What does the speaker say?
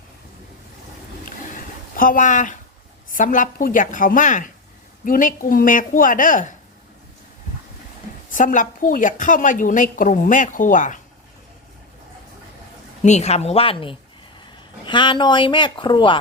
เพราะว่าสำหรับผู้อยากเข้ามาอยู่ในกลุ่มแม่ครัวเด้อ สำหรับผู้อยากเข้ามาอยู่ในกลุ่มแม่ครัว นี่ค่ะ มื้อวานนี่ ฮานอยแม่ครัว